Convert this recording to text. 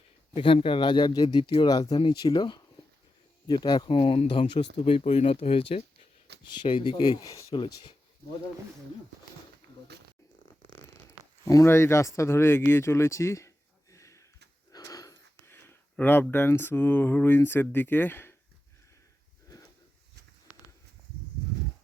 এখানকার রাজার যে দ্বিতীয় রাজধানী ছিল, যেটা এখন ধ্বংসস্তূপেই পরিণত হয়েছে, সেই দিকেই চলেছি। আমরা এই রাস্তা ধরে এগিয়ে চলেছি রাফ ড্যান্স রুইন্সের দিকে।